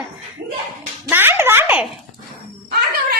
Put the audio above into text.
ദാണ്ട് ദാണ്ടേ.